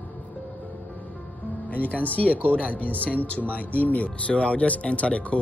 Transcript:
And you can see a code has been sent to my email. So I'll just enter the code.